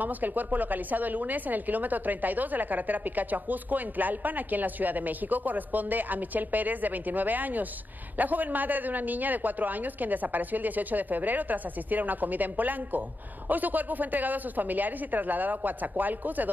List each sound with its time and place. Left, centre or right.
0.0 s a woman's voice: right